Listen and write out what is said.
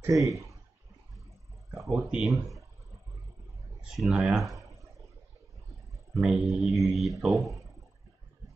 OK，搞掂，算係啊，未預熱到。